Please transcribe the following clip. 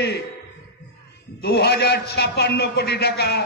2056 কোটি টাকা।